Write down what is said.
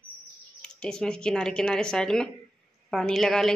तो इसमें किनारे किनारे साइड में पानी लगा लेंगे।